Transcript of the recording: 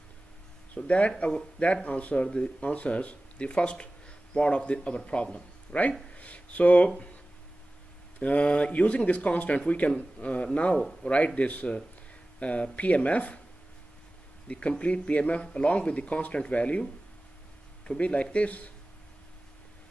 So that answers the first part of our problem, right? So using this constant, we can now write this PMF, the complete PMF along with the constant value, to be like this.